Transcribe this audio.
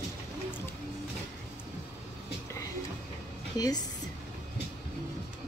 His.